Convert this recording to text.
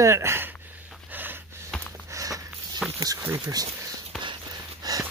Jeepers creepers.